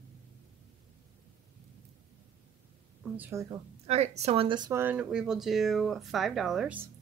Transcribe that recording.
That's really cool. All right, so on this one, we will do $5.